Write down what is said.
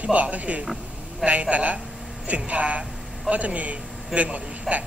ที่บอกก็คือ ในแต่ละสินค้าก็จะมีเดือนหมดอายุที่แตก